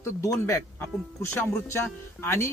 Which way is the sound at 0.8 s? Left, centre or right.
Left.